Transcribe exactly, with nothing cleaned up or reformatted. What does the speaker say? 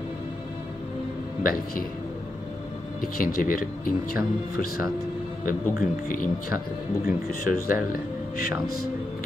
Belki ikinci bir imkan, fırsat ve bugünkü imkan, bugünkü sözlerle şans.